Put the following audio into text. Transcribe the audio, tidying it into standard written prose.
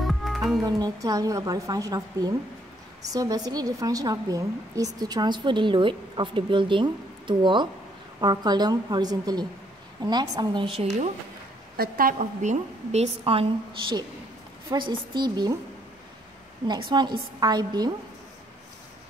I'm going to tell you about the function of beam. So basically the function of beam is to transfer the load of the building to wall or column horizontally. And next I'm going to show you a type of beam based on shape. First is T-beam. Next one is I-beam.